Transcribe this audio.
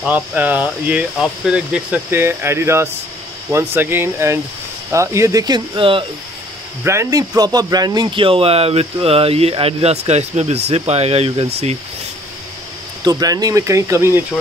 आप ये आप फिर एक देख सकते हैं Adidas once again and ये देखिए branding, proper branding किया हुआ है विथ ये एडिडास का, इसमें भी जिप आएगा, you can see. तो ब्रांडिंग में कहीं कमी नहीं छोड़ा।